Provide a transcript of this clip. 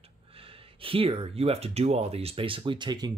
Here, you have to do all these, basically taking